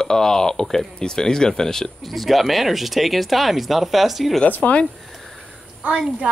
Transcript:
Oh, okay. He's going to finish it. He's got manners, just taking his time. He's not a fast eater. That's fine.